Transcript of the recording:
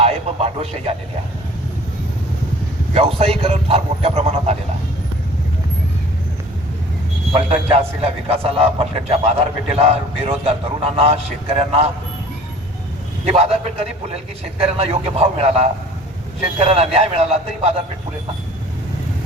आहे, पण भांडवलशाही आलेली आहे. व्यावसायीकरण फार मोठ्या प्रमाणात आलेलं आहे. फलटणच्या असलेल्या विकासाला, फलटणच्या बाजारपेठेला, बेरोजगार तरुणांना, शेतकऱ्यांना, ही बाजारपेठ कधी फुलेल की शेतकऱ्यांना योग्य भाव मिळाला, शेतकऱ्यांना न्याय मिळाला तरी बाजारपेठ फुलेल ना.